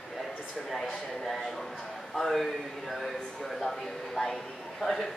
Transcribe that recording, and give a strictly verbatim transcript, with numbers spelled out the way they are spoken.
Uh, discrimination and, oh, you know, you're a lovely little lady kind of.